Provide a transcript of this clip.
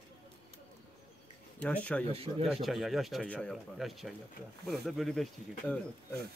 Yaş çay yaprağı. Yaş çay yaprağı. Yaş çay yaprağı. Buna da bölü 5 diyeceksin. Evet, evet.